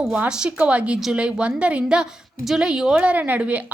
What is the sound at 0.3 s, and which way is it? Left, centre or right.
A woman's voice, centre.